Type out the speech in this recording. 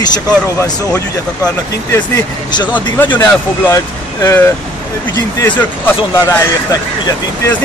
Is csak arról van szó, hogy ügyet akarnak intézni, és az addig nagyon elfoglalt ügyintézők azonnal ráértek ügyet intézni.